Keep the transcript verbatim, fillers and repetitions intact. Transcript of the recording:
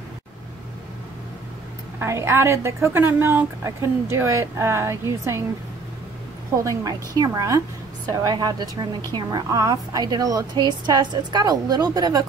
I added the coconut milk. I couldn't do it uh, using holding my camera, so I had to turn the camera off. I did a little taste test. It's got a little bit of a